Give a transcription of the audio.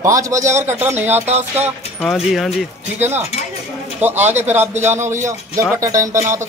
5 बजे अगर कटरा नहीं आता उसका, हाँ जी हाँ जी, ठीक है ना, तो आगे फिर आप भी जाना भैया, जब कटरा टाइम पे ना आता।